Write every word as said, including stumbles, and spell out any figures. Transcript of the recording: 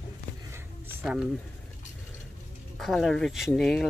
Some color-rich nail.